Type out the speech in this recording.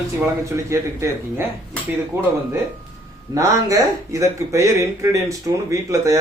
வழங்க சொல்லி கேட்டுக்கிட்டே இருக்கீங்க. இப்போ இது கூட வந்து நாங்கள் இதற்கு பெயர் இன்கிரீடியன்ஸ் 2ன்னு வீட்டில்.